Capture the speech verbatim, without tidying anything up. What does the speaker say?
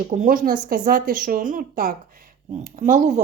Можна сказати, що, ну так, малувато.